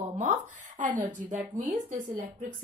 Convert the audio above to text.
Form of energy. That means this electric